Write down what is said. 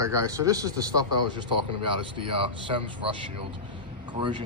All right, guys, so this is the stuff I was just talking about. It's the Semmes Rust Shield corrosion.